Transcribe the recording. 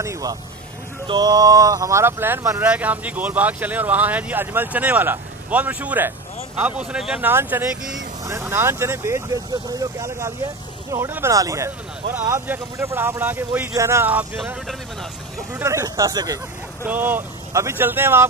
नहीं हुआ। तो हमारा प्लान बन रहा है कि हम जी गोलबाग चलें और वहाँ है जी अजमल चने वाला, बहुत मशहूर है। अब उसने जो नान चने बेच बेच के उसने जो क्या लगा लिया है, उसने होटल बना लिया है। और आप जो कंप्यूटर पढ़ा पढ़ा के वही जो है ना, आप जो है कंप्यूटर नहीं बना सके, कंप्यूटर नहीं बना सके। तो अभी चलते हैं वहाँ।